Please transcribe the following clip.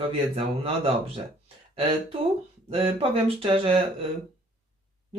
Wiedzą, no dobrze. Tu powiem szczerze,